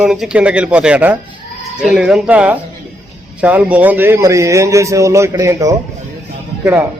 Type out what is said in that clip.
నుంచి కిందకి వెళ్ళిపోతాయట. సో ఇదంతా చాలా బాగుంది. మరి ఏం చేసేవాళ్ళు ఇక్కడ ఏంటో ఇక్కడ.